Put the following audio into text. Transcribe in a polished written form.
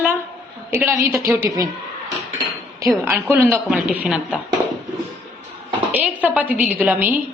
इकडं आणि इथं ठेव टिफिन, ठेव आणि खोलून दाखव मला टिफिन. आता एक चपाती दिली तुला मी.